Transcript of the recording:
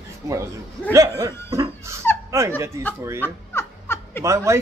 Well, yeah, I can get these for you. My wife.